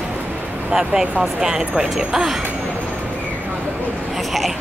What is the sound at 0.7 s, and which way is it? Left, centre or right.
Speech, centre.